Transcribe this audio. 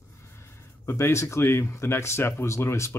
But basically, the next step was literally splitting.